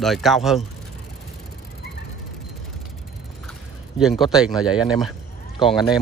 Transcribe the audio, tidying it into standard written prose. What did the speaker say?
Đời cao hơn. Dân có tiền là vậy anh em. Còn anh em.